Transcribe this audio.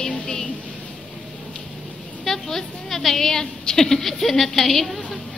Painting. Tapos, saan na tayo? Saan na tayo?